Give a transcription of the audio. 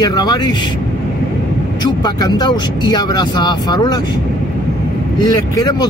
Rabaris, chupacandaos y abrazafarolas, les queremos.